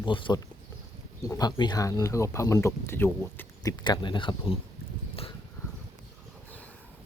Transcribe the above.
โบสถ พระวิหารแล้วก็พระมณฑปจะอยู่ติดกันเลยนะครับผม